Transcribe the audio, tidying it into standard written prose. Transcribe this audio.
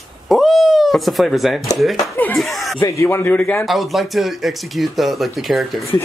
Ooh! What's the flavor, Zane? Dick. Zane, do you want to do it again? I would like to execute the character.